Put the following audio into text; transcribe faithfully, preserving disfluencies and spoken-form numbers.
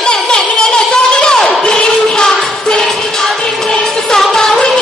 แน่แน่แน่แน่จอได้เลย บลิงค่ะบลิงค่ะบลิงบลิงสองดาววิ่ง